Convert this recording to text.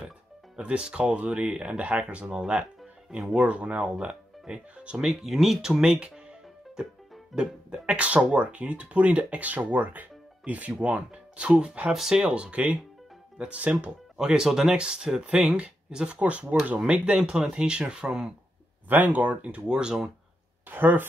Of this Call of Duty and the hackers and all that in Warzone and all that. Okay, so you need to make the extra work. You need to put in the extra work if you want to have sales. Okay, that's simple. Okay, so the next thing is of course Warzone. Make the implementation from Vanguard into Warzone perfect.